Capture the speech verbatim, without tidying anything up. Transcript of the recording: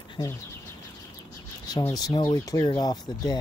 Some of the snow we cleared off the deck.